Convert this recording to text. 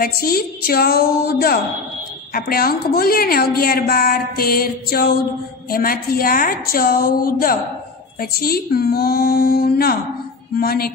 પછી 14. આપણે અંક બોલીએ ને 11, 12, 13, 14, એમાંથી આ 14. પછી મૌન, મને.